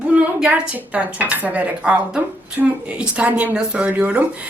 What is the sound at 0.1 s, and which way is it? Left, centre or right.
Speech, centre.